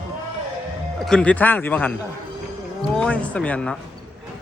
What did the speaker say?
ขึ้นผิดทางสิบังหัน โอ้ยเสมียนเนาะ